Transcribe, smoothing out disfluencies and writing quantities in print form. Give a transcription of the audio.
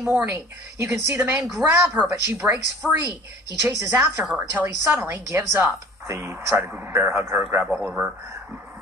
Morning. You can see the man grab her, but she breaks free. He chases after her until he suddenly gives up. They try to bear hug her, grab a hold of her.